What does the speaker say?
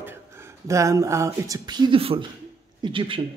Then it's a beautiful Egyptian.